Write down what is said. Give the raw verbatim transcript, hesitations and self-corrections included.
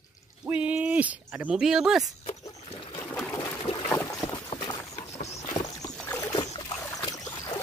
Wih, ada mobil bus.